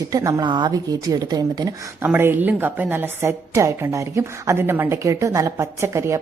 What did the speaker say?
നമ്മൾ ആവി കയറ്റി എടുത്ത് കഴിയുമ്പോഴത്തേന് നമ്മുടെ എല്ലും കപ്പയും നല്ല സെറ്റായിട്ടുണ്ടായിരിക്കും. അതിന്റെ മണ്ടയ്ക്കായിട്ട് നല്ല പച്ചക്കരി.